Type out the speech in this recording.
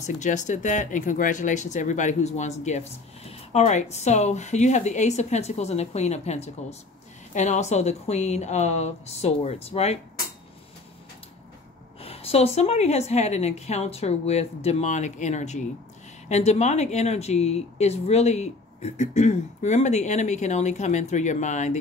Suggested that, and congratulations to everybody who's won gifts. All right, so you have the Ace of Pentacles and the Queen of Pentacles, and also the Queen of Swords, right? So somebody has had an encounter with demonic energy, and demonic energy is really, remember, the enemy can only come in through your mind.